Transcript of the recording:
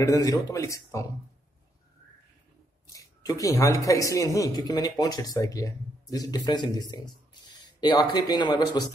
Greater than 0, तो मैं लिख सकता हूँ, क्योंकि यहाँ लिखा है इसलिए नहीं क्योंकि मैंने पॉइंट सेटिस्फाई किया है। This difference in this things. एक आखिरी प्लेन हमारे पास बचता।